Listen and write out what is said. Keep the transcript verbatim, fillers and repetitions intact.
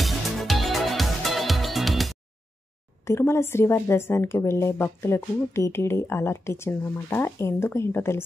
తిరుమల శ్రీవారి దర్శనానికి వెళ్ళే భక్తులకు టీటీడీ అలర్ట్ ఇచ్చిందన్నమాట. ఎందుకు ఏంటో తెలుసు.